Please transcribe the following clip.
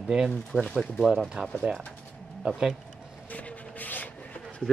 Then we're going to put the blood on top of that. Okay?